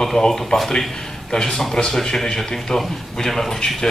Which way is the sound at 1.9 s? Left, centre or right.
Centre.